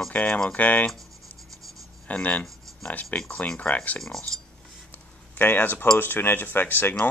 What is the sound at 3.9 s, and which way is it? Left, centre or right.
Speech, centre.